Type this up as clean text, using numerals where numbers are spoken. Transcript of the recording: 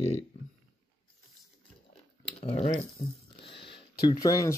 All right. Two trains.